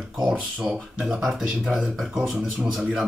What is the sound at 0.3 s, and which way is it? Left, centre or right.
Speech, centre.